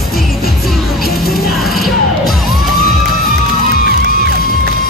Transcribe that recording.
See the team you can't deny.